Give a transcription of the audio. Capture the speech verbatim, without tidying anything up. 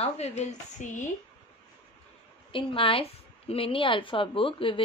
Now we will see in my mini alpha book, we will.